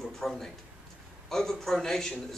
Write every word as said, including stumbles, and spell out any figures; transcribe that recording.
Overpronate. Overpronation is